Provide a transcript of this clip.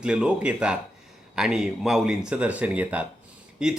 लोक येतात आणि माऊलींचं दर्शन घेतात. इथे.